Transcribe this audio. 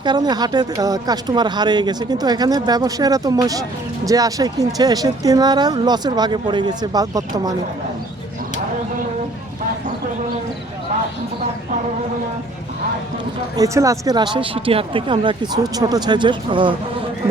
কারণে হাটে কাস্টমার হারিয়ে গেছে। কিন্তু এখানে ব্যবসায়ীরা তো মহিষ যে আশায় কিনছে, এসে তেনারা লসের ভাগে পড়ে গেছে বর্তমানে। এই ছিল আজকে রাজশাহী সিটি হাট থেকে আমরা কিছু ছোট সাইজের।